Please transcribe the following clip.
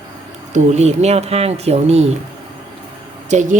ตัวเลขแนวทางเที่ยวนี้ จะเย